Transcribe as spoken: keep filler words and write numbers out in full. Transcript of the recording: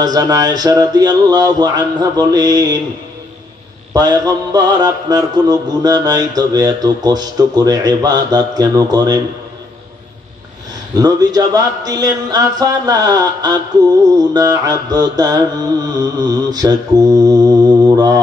জান আয়েশা রাদিয়াল্লাহু আনহা বলেন, পয়গম্বর আপনার কোনো গুনাহ নাই, তবে এত কষ্ট করে ইবাদত কেন করেন? নবী জবাব দিলেন, আফালা আকুনা আবদান শাকুরা।